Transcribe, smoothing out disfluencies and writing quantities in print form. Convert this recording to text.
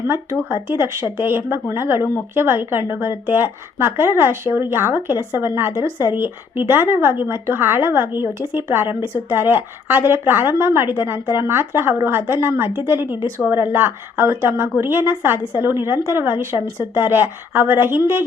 ಮತ್ತು ಅತಿದಕ್ಷತೆ ಎಂಬ ಗುಣಗಳು ಮುಖ್ಯವಾಗಿ ಕಂಡುಬರುತ್ತೆ. ಮಕರ ರಾಶಿಯವರು ಯಾವ ಕೆಲಸವನ್ನಾದರೂ ಸರಿ ನಿಧಾನವಾಗಿ ಮತ್ತು ಆಳವಾಗಿ ಯೋಚಿಸಿ ಪ್ರಾರಂಭಿಸುತ್ತಾರೆ. ಆದರೆ ಪ್ರಾರಂಭ ಮಾಡಿದ ನಂತರ ಮಾತ್ರ ಅವರು ಅದನ್ನು ಮಧ್ಯದಲ್ಲಿ ನಿಲ್ಲಿಸುವವರಲ್ಲ. ಅವರು ತಮ್ಮ ಗುರಿಯನ್ನು ಸಾಧಿಸಲು ನಿರಂತರವಾಗಿ ಶ್ರಮಿಸುತ್ತಾರೆ. ಅವರ ಹಿಂದೆ.